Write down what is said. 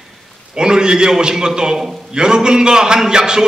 오늘 여기에 오신 것도 여러분과 한 약속을.